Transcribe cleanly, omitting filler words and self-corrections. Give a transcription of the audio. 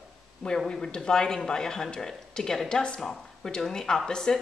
where we were dividing by 100 to get a decimal. We're doing the opposite.